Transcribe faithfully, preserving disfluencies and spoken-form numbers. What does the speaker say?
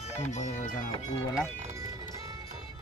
बरोबर उ वाला।